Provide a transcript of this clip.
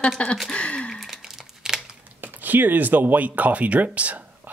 Here is the white coffee drips.